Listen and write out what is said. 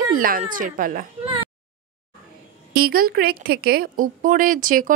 লাঞ্চের পালা। ইগল ক্রেক থেকে উপরে যে।